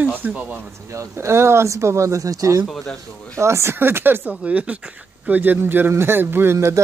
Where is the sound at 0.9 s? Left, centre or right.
Right.